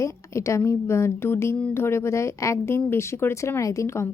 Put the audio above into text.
এটা আমি দুদিন ধরে বোধহয় একদিন বেশি করেছিলাম আর একদিন কম।